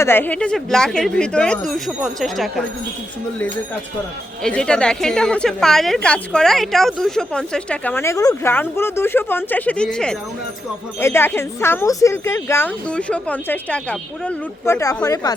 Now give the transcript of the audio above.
দেখেন, এটা হচ্ছে ব্ল্যাকের ভিতরে 250 টাকা। কিন্তু খুব সুন্দর লেজের কাজ করা। এই যেটা দেখেন, এটা হচ্ছে পাড়ের কাজ করা, এটাও 250 টাকা। মানে এগুলো গ্রাউন্ড গুলো 250-এ দিচ্ছেন। এই দেখেন, সামু সিল্কের গ্রাউন্ড 250 টাকা, পুরো লুটপাট অফারে।